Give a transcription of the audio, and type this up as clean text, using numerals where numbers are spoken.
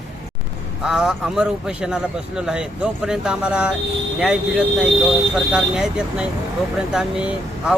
अमर उपोषणाला बसलेलो आहे. जोपर्यंत आम्हाला न्याय मिळत नाही, सरकार न्याय देत नाही, तोपर्यंत आम्ही हा.